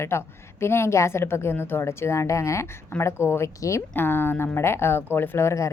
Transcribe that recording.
കേട്ടോ. പിന്നെ ഞാൻ ഗ്യാസ് അടുപ്പൊക്കെ ഒന്ന് തുടച്ചു. ദാണ്ടെ അങ്ങനെ നമ്മുടെ കോവയ്ക്കയും നമ്മുടെ കോളിഫ്ലവർ കറി.